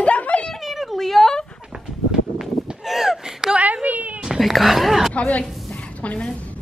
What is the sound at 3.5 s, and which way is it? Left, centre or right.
Speech, right.